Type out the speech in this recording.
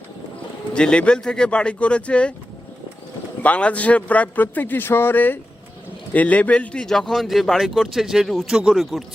যে লেভেল থেকে বাড়ি করেছে, বাংলাদেশের প্রায় প্রত্যেকটি শহরে এই লেভেলটি যখন যে বাড়ি করছে সেটি উঁচু করে করছে।